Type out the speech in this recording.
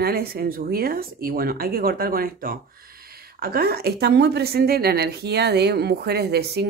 En sus vidas y bueno, hay que cortar con esto. Acá está muy presente la energía de mujeres de signo.